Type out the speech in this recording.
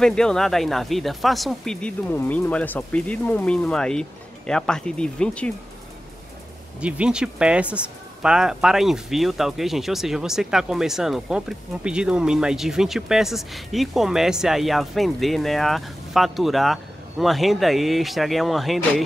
Vendeu nada aí na vida? Faça um pedido mínimo, olha só, pedido mínimo aí é a partir de 20 peças para envio, tá ok, gente? Ou seja, você que está começando, compre um pedido mínimo aí de 20 peças e comece aí a vender, né, a faturar uma renda extra, ganhar uma renda extra.